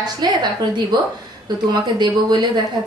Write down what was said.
আসলে তারপরে দিব, তো তোমাকে দেবো বলে দেখা।